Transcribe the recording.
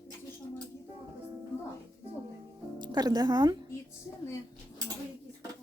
Кардиган. І ціни.